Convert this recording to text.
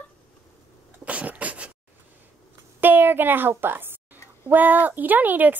They're gonna help us. Well, you don't need to